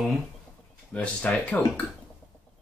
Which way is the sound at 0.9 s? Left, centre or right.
Centre.